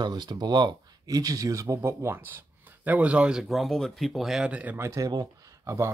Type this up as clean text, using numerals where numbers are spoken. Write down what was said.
Are listed below. Each is usable but once. That was always a grumble that people had at my table about.